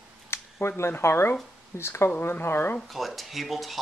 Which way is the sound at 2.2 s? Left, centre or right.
Left.